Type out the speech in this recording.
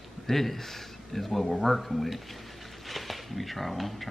This is what we're working with. Let me try one.